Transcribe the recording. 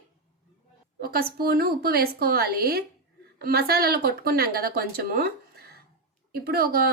ఒక స్పూను ఉప్పు వేసుకోవాలి. మసాలాలు కొట్టుకున్నాం కదా కొంచెము. ఇప్పుడు ఒక